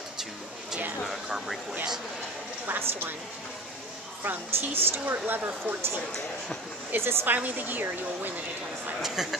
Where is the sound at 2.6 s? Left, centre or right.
Right.